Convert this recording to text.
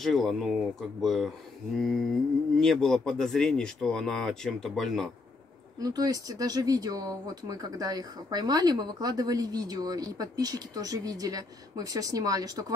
Жила, но как бы не было подозрений, что она чем-то больна. Ну, то есть даже видео, вот мы когда их поймали, мы выкладывали видео, и подписчики тоже видели, мы все снимали, что